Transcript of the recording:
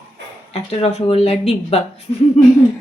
একটা রসগোল্লার ডিব্বা।